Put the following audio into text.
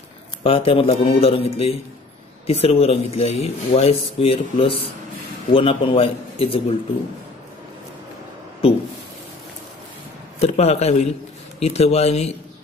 पहा, त्यामधलं आपण उदाहरण घेतले, तिसरं उदाहरण घेतले आहे, y square plus one upon y is equal to 2. तर पहा काय होईल इथं वायने.